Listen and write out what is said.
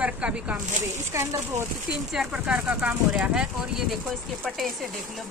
Work का भी काम है भाई। इसके अंदर बहुत 3-4 प्रकार का काम हो रहा है। और ये देखो इसके पटे से देख लो।